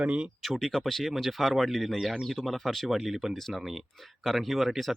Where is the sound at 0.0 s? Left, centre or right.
Right.